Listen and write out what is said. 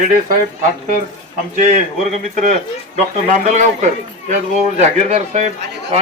येडे साहेब, थाटकर, आमचे वर्गमित्र डॉक्टर नांदलगावकर, त्याचबरोबर जहागीरदार साहेब.